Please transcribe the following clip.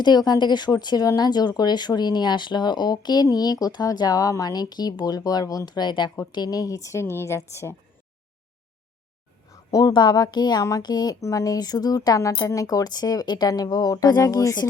ওখান থেকে সরছিল না, জোর করে সরিয়ে নিয়ে আসলো। ওকে নিয়ে কোথাও যাওয়া মানে কি বলবো আর বন্ধুরাই, দেখো টেনে হিচড়ে নিয়ে যাচ্ছে। ওর বাবাকে আমাকে মানে শুধু টানাটানি করছে, এটা নেবো ওটা নেবো। গিয়েছিলাম।